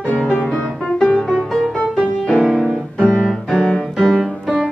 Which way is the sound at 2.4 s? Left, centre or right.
Centre.